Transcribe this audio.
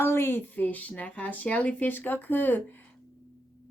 Jellyfish นะคะ Jellyfish ก็คือ